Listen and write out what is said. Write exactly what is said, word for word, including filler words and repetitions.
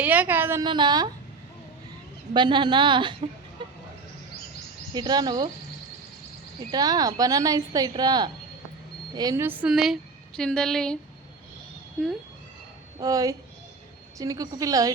అయ్యా కాదన్నానా? బనానా ఇట్రా, నువ్వు ఇట్రా, బనానా ఇస్తా ఇట్రా. ఏం చూస్తుంది చిందల్లి? ఓయ్ చిన్ని కుక్కు పిల్ల.